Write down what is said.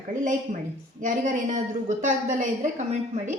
Like ಮಾಡಿ. ಯಾರಿಗಾರು ಏನಾದರೂ ಗೊತ್ತಾಗ್ದಲೇ ಇದ್ದರೆ ಕಮೆಂಟ್ ಮಾಡಿ.